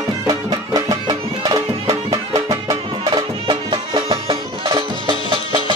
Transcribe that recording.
(no speech)